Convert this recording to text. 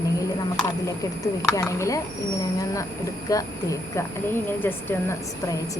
നമുക്ക് അതിലേക്ക് എടുത്ത് വെക്കുകയാണെങ്കിൽ ഇങ്ങനെ ഒന്ന് എടുക്കുക, തേക്കുക, അല്ലെങ്കിൽ ഇങ്ങനെ ജസ്റ്റ് ഒന്ന് സ്പ്രേ.